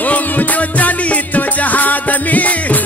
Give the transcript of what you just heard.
او منهنجو جاني تو جهاز ۾.